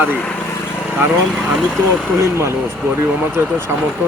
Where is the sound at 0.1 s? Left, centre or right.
Centre.